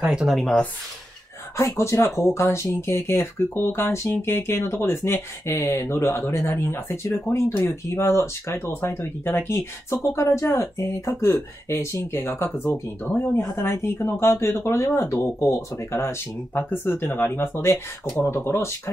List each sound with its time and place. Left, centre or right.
0.0 s speech: centre
1.6 s speech: left
16.5 s speech: left